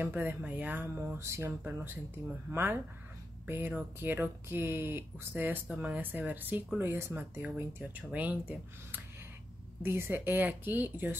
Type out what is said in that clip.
Siempre desmayamos, siempre nos sentimos mal, pero quiero que ustedes tomen ese versículo y es Mateo 28:20. Dice: he aquí, yo